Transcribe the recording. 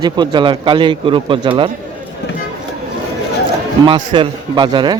গাজীপুর জেলার কালিয়াকৈর উপজেলার মাছের বাজারে।